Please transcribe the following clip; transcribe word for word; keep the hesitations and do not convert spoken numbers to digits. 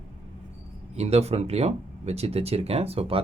இந்த ஃப்ரண்ட்லேயும் வச்சு தைச்சிருக்கேன். ஸோ.